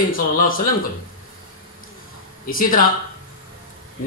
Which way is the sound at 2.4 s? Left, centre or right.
Left.